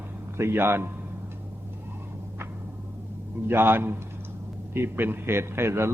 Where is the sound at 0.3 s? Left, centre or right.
Right.